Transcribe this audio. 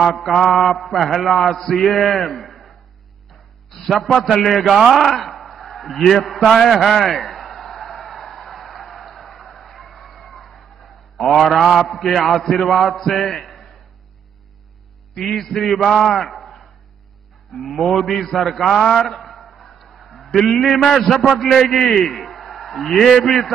का पहला सीएम शपथ लेगा, ये तय है। और आपके आशीर्वाद से तीसरी बार मोदी सरकार दिल्ली में शपथ लेगी, ये भी।